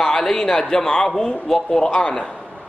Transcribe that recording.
Alaina jam'ahu wa Qur'ana.